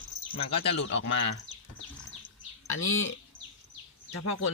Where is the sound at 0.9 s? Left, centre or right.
Left.